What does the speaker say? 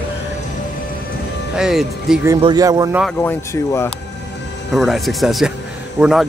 Hey, D. Greenberg. Yeah, we're not going to overnight success. Yeah, we're not.